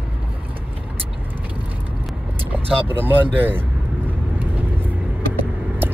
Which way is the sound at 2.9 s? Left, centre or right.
Right.